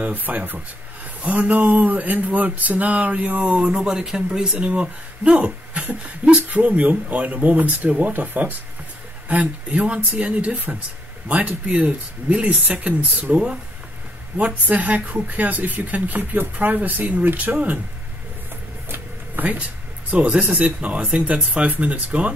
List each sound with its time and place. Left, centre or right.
0.0 s speech: right
18.9 s a sound: right
20.1 s speech: right